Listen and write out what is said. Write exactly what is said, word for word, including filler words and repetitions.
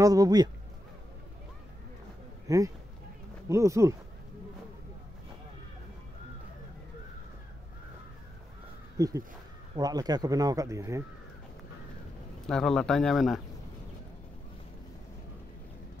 ᱱᱚᱣᱟ ᱫᱚ ᱵᱟᱹᱵᱩᱭᱟ ᱦᱮᱸ ᱩᱱᱟᱹᱜ ᱩᱥᱩᱞ ᱚᱲᱟᱜ ᱞᱮᱠᱟ ᱠᱚ ᱵᱮᱱᱟᱣ ᱟᱠᱟᱫ ᱫᱮᱭᱟ ᱦᱮᱸ ᱟᱨᱦᱚᱸ ᱞᱟᱴᱟ ᱧᱟᱢᱮᱱᱟ।